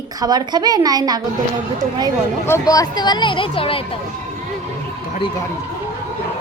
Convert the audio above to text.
খাবার খাবে না এই নাগরদোলনা উঠবে, তোমরাই বলো। ও বসতে পারলে এটাই চড়াইতাম। গাড়ি গাড়ি।